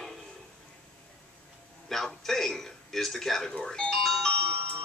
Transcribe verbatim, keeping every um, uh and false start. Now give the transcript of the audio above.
Now, thing is the category.